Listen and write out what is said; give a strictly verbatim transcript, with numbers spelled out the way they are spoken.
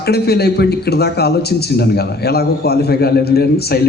అక్కడే ఫెయిల్ అయిపోయింది. ఇక్కడ దాకా ఆలోచించిండాను కదా, ఎలాగో క్వాలిఫై కాలేదు అని సైలెంట్.